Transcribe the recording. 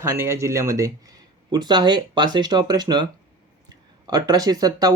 ठाणे या जिल्ह्यामध्ये. पुढचा आहे 65वा प्रश्न, 1857.